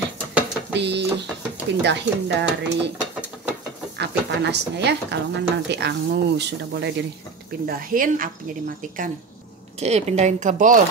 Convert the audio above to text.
Dipindahin dari api panasnya ya, kalau nggak nanti angus. Sudah boleh dipindahin, apinya dimatikan. Oke, pindahin ke bowl.